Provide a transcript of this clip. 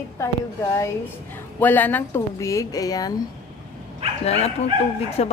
Tayo, guys. Wala nang tubig. Ayan. Wala na pong tubig sa